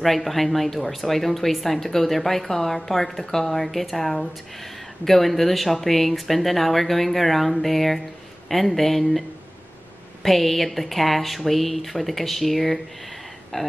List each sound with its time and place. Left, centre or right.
0.0 s speech: centre
10.2 s speech: centre
13.5 s speech: centre